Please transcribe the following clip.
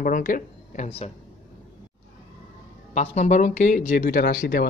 নম্বর অঙ্কের অ্যান্সার। 5 নম্বর অঙ্কে যে দুইটা রাশি দেওয়া।